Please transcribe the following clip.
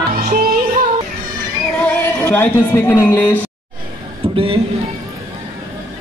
Try to speak in English. Today.